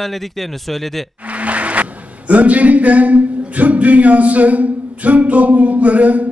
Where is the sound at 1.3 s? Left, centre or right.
Right.